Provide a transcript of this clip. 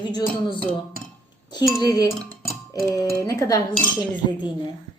Vücudunuzu, kirleri ne kadar hızlı temizlediğini.